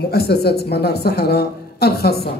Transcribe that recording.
مؤسسة منار صحراء الخاصة.